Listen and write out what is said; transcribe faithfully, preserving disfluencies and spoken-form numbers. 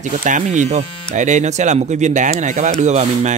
Chỉ có tám mươi nghìn thôi. Đấy, đây nó sẽ là một cái viên đá như này, các bác đưa vào mình mài.